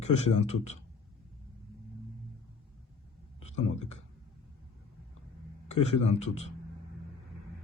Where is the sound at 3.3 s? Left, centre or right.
Centre.